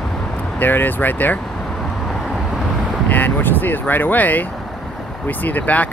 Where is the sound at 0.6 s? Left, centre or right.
Left.